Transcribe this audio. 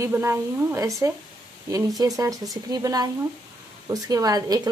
बनाई हूँ ऐसे, ये नीचे साइड से सिकरी बनाई हूँ। उसके बाद एक।